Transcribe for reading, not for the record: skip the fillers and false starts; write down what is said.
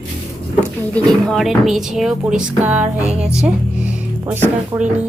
এইদিকে ঘরের মেঝেও পরিষ্কার হয়ে গেছে, পরিষ্কার করে নিয়ে।